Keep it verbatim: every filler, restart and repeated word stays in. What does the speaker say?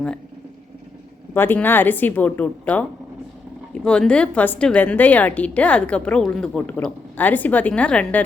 பார்த்திங்கன்னா அரிசி போட்டு விட்டோம். இப்போ வந்து ஃபஸ்ட்டு வெந்தயம் ஆட்டிட்டு அதுக்கப்புறம் உளுந்து போட்டுக்கிறோம். அரிசி பார்த்திங்கன்னா ரெண்டு.